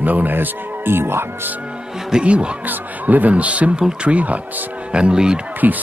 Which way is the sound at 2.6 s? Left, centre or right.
Right.